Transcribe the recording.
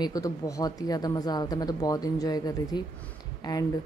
मेरे को तो बहुत ही ज़्यादा मज़ा आ रहा था, मैं तो बहुत इंजॉय कर रही थी। एंड।